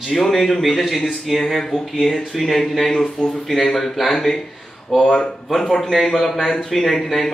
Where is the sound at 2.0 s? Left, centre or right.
Centre.